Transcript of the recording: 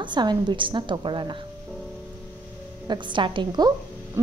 7 ಬೀಡ್ಸ್ನ ತೊಗೊಳ್ಳೋಣ. ಇವಾಗ ಸ್ಟಾರ್ಟಿಂಗು.